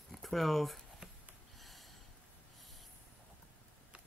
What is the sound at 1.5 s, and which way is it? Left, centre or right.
Snort, centre.